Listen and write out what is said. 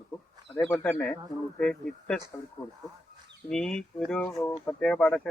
അതേപോലെ തന്നെ നമുക്ക് വിത്ത് അവർക്ക് കൊടുത്തു. ഇനി ഈ ഒരു പ്രത്യേക പാടശേഖരം.